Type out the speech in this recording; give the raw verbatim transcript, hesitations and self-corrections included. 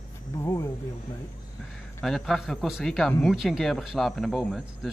Bijvoorbeeld mee. Maar in het prachtige Costa Rica moet je een keer hebben geslapen in een boomhut. Dus.